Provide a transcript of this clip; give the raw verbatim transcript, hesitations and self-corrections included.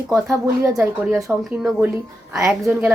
কথা বলি আর যাই করি, আর সংকীর্ণ গলি, আর একজন গেলে।